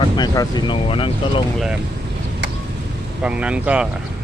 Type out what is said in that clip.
พักในคาสิโนนั่นก็โรงแรม ฝั่งนั้นก็